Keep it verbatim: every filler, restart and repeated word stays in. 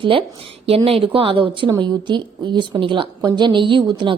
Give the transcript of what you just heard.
எண்ணெய் இருக்கும், அதை வச்சு நம்ம ஊற்றி யூஸ் பண்ணிக்கலாம். கொஞ்சம் நெய் ஊற்றினா.